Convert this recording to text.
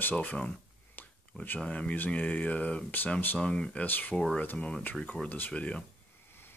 Cell phone, which I am using a Samsung S4 at the moment to record this video.